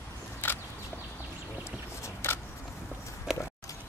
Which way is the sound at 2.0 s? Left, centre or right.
Left.